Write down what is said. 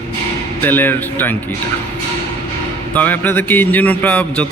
তেলের ট্যাঙ্কিটা। তো আমি আপনাদেরকে ইঞ্জিন রুমটা যত